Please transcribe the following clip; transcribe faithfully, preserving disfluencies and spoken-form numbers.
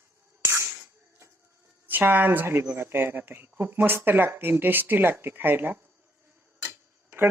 छान झाली बघा तयार आता ही. खूप मस्त लागते, टेस्टी लागते खायला.